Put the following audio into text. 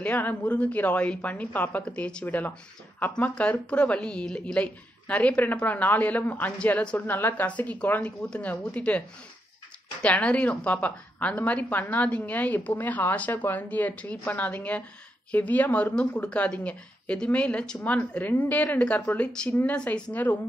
இல்லையா? ஆனால் முருங்கைக்கீரை ஆயில் பண்ணி பாப்பாவுக்கு தேய்ச்சி விடலாம். அப்புறமா கற்பூரவள்ளி இலை நிறைய பேர் என்ன பண்ணுவாங்க, 4 இலை 5 இலை சொல்லிட்டு நல்லா கசக்கி குழந்தைக்கு ஊற்றுங்க. ஊற்றிட்டு திணறிடும் பாப்பா. அந்த மாதிரி பண்ணாதீங்க. எப்போவுமே ஹாஷாக குழந்தைய ட்ரீட் பண்ணாதீங்க. ஹெவியாக மருந்தும் கொடுக்காதீங்க. எதுவுமே இல்லை, சும்மா ரெண்டே ரெண்டு கற்பூரவள்ளி சின்ன சைஸுங்க, ரொம்ப.